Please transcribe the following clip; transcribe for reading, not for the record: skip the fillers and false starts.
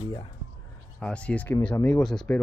Así es que, mis amigos, espero.